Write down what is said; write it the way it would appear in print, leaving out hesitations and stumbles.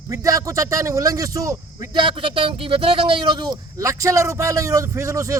విద్యా హక్కు చట్టాన్ని ఉల్లంఘిస్తూ విద్యా హక్కు చట్టానికి వ్యతిరేకంగా ఈరోజు లక్షల రూపాయలు ఈరోజు ఫీజులు.